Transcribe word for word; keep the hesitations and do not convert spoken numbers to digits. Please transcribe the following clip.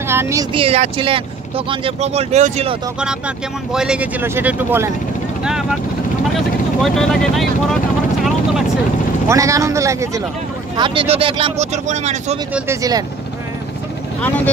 নিচ দিয়ে যাচ্ছিলেন তখন যে প্রবল ঢেউ ছিল, তখন আপনার কেমন ভয় লেগেছিল সেটা একটু বলেন। না, আমার আমার কাছে কিছু ভয় টয় লাগে নাই, বরং আমার কাছে আনন্দ লাগছে। অনেক আনন্দ লাগেছিল। আপনি তো দেখলাম প্রচুর পরিমাণে ছবি তুলতেছিলেন, আনন্দ।